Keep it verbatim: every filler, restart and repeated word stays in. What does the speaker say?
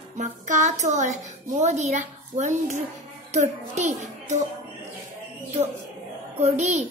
மக்காச்சோள மோதிர ஒன்று தொட்டி தொ- தொ- கொடி.